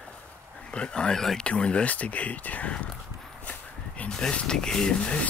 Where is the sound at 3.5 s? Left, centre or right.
Left.